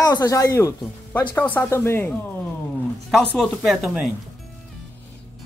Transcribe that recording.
Calça, Jailton. Pode calçar também. Calça o outro pé também.